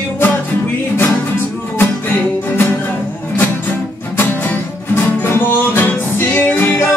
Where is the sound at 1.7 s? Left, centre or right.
Left.